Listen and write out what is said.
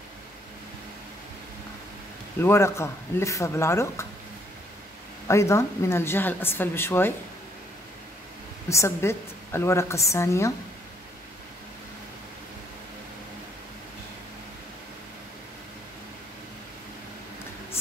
الورقة نلفها بالعرق أيضا من الجهة الأسفل بشوي، نثبت الورقة الثانية.